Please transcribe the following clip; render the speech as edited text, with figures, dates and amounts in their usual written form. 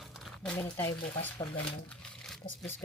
Bumili tayo bukas pag gano'n. Tapos.